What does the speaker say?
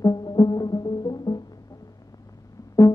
(no speech)